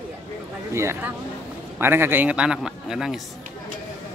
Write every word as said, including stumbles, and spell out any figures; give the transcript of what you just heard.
Iya. Kemarin kagak inget anak, Mak, nggak nangis.